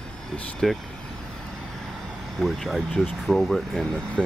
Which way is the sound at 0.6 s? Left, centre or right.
Centre.